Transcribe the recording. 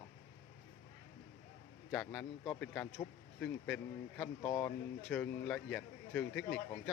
จากนั้นก็เป็นการชุบซึ่งเป็นขั้นตอนเชิงละเอียดเชิงเทคนิคของช่าง